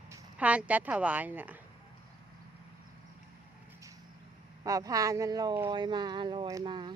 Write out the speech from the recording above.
พานจัดถวายน่ะ ว่าพานมันลอยมาลอยมา